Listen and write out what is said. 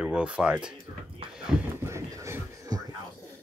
Will fight.